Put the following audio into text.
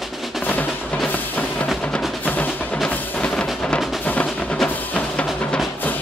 (no speech)